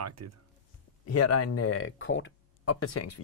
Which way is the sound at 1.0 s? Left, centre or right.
Left.